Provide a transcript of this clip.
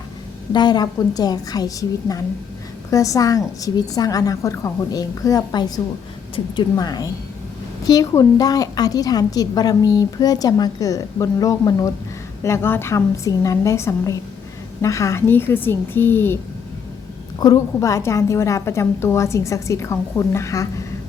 ได้รับกุญแจไขชีวิตนั้น เพื่อสร้างชีวิตสร้างอนาคตของคุณเองเพื่อไปสู่ถึงจุดหมาย ที่คุณได้อธิษฐานจิตบารมีเพื่อจะมาเกิดบนโลกมนุษย์ แล้วก็ทำสิ่งนั้นได้สำเร็จนะคะ นี่คือสิ่งที่ครูครูบาอาจารย์เทวดาประจำตัวสิ่งศักดิ์สิทธิ์ของคุณนะคะ